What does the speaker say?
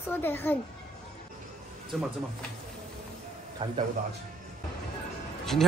说得很。走嘛走嘛，看你带我咋去。今天。